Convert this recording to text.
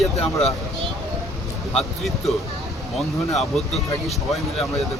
যাতে আমরা ভ্রাতৃত্ব বন্ধনে আবদ্ধ থাকি, সবাই মিলে আমরা যাতে।